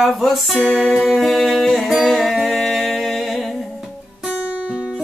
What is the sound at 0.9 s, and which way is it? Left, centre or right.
Humming, centre.